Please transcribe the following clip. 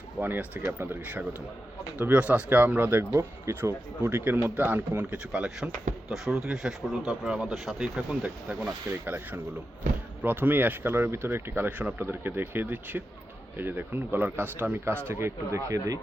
One years থেকে আপনাদেরকে স্বাগতম। তো ভিউয়ার্স, আজকে আমরা দেখব কিছু বুটিকের মধ্যে আনকমন কিছু কালেকশন। তো শুরু থেকে শেষ পর্যন্ত আপনারা আমাদের সাথেই থাকুন, দেখতে থাকুন আজকের এই কালেকশনগুলো। প্রথমেই অ্যাশ কালারের ভিতরে একটি কালেকশন আপনাদেরকে দেখিয়ে দিচ্ছি। এই যে দেখুন, গলার কাজটা আমি কাছ থেকে একটু দেখিয়ে দিই।